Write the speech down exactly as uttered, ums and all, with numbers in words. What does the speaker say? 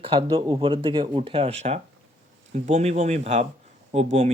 খাদ্য উপরের দিকে উঠে আসা, বমি বমি ভাব ও বমি।